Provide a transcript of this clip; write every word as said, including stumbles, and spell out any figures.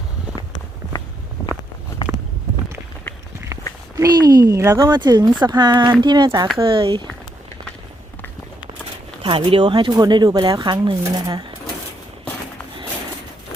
นี่เราก็มาถึงสะพานที่แม่จ๋าเคย ถ่ายวิดีโอให้ทุกคนได้ดูไปแล้วครั้งหนึ่งนะคะ